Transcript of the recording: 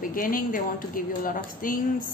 Beginning, they want to give you a lot of things.